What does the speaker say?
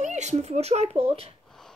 Use them for a tripod.